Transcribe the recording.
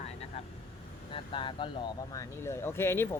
นะครับ หน้าตาก็หล่อประมาณนี้เลย โอเคอันนี้ผม